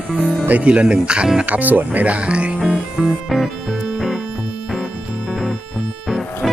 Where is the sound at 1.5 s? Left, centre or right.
Right.